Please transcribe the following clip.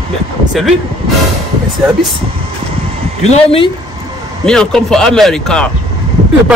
Mais c'est lui. Mais c'est Abyss. You know me? Me, I come from America. Tu n'es pas